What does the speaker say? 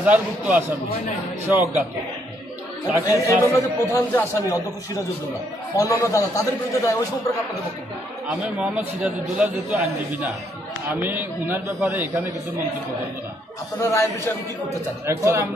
এজাহারভুক্ত আসামি, সে অজ্ঞাত। তাকে এই মামলার যে প্রধান যে আসামি অধ্যক্ষ সিরাজউদ্দৌলা, অন্যান্য যারা, তাদের বিরুদ্ধে রায়, ওই সম্পর্কে আপনাদের বক্তব্য? আমি মোহাম্মদ সিরাজউদ্দৌলা যেহেতু আইনজীবী না, আমি উনার ব্যাপারে এখানে কিছু মন্তব্য করবো না। আপনারা রায়ের বিষয়ে এখন কি করতে চান? এখন আমরা।